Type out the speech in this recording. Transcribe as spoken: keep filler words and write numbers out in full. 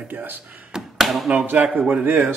I guess. I don't know exactly what it is.